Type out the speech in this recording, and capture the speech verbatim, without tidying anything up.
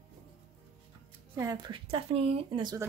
I have Persephone, and this was